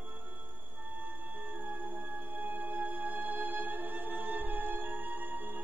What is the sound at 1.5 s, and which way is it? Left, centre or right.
Music, right.